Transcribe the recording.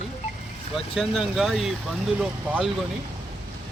స్వచ్ఛందంగా ఈ బంద్లో పాల్గొని.